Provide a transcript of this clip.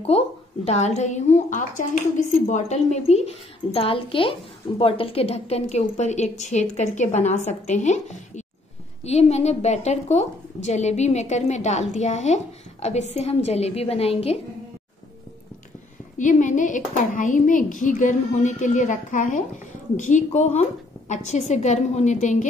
को डाल रही हूँ। आप चाहे तो किसी बॉटल में भी डाल के बॉटल के ढक्कन के ऊपर एक छेद करके बना सकते हैं। ये मैंने बैटर को जलेबी मेकर में डाल दिया है। अब इससे हम जलेबी बनाएंगे। ये मैंने एक कढ़ाई में घी गर्म होने के लिए रखा है। घी को हम अच्छे से गर्म होने देंगे।